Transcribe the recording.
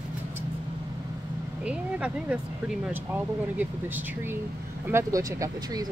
And I think that's pretty much all we're going to get for this tree. I'm about to go check out the trees.